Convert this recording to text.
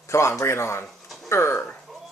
Come on, bring it on. Urgh.